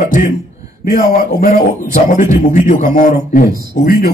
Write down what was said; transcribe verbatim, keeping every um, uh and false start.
Tim ni awa omera o- sama odhi timo video kamoro. Yes. Owinjo.